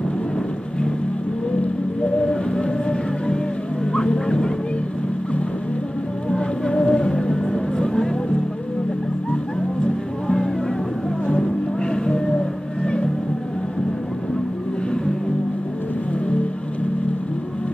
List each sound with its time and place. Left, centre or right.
2.0 s music: left
6.3 s music: left
10.2 s music: centre